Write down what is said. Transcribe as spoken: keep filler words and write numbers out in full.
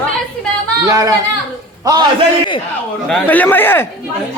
ആ ശരി. വല്യമ്മയെ.